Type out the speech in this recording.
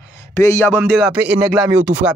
Peyi a banm derape e nèg lame yo tou frape.